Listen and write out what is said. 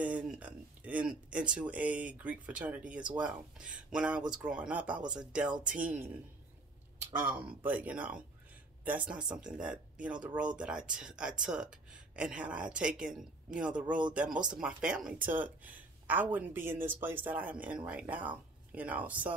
Into a Greek fraternity as well. When I was growing up, I was a Deltine. But, you know, that's not something that, you know, the road that I took. And had I taken, you know, the road that most of my family took, I wouldn't be in this place that I'm in right now, you know.